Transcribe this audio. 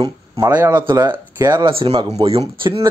மலையாளத்தில் கேரளா சினிமாவுக்கும் போயும் சின்ன